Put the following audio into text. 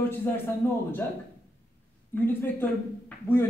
Çizersem ne olacak? Unit vektör bu yöne.